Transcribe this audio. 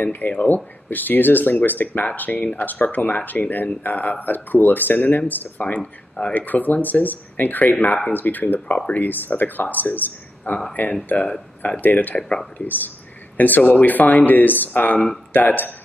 LinAO, which uses linguistic matching, structural matching, and a pool of synonyms to find equivalences and create mappings between the properties of the classes and data type properties. And so what we find is that